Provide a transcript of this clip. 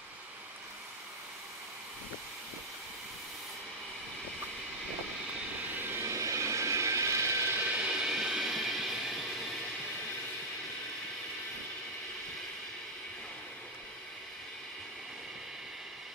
(no speech)